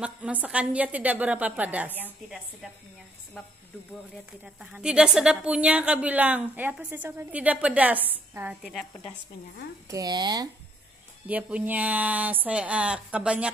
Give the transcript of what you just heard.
Masakan dia tidak berapa pedas. Ya, yang tidak sedap punya, sebab dubur dia tidak tahan. Tidak sedap punya, kau bilang. Eh, apa saya cakap tadi? Tidak pedas. Tidak pedas punya. Okey. Dia punya, saya kebanyakan.